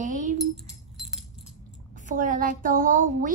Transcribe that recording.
Game for like the whole week.